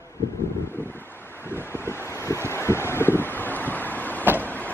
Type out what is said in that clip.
(no speech)